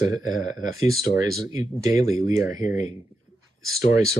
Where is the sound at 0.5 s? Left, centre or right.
Centre.